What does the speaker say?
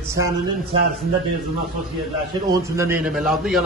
Çəninin içərisində benzinnasos yerləşir. Onun üçün də nə etmək lazımdır?